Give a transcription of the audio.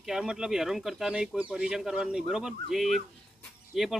ક્યારે મતલબ હેરાન કરતા નહીં, કોઈ પરેશાન કરવાનું નહીં, બરોબર? જે એ પણ.